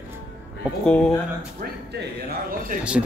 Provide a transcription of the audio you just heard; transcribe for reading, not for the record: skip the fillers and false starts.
없고 다시.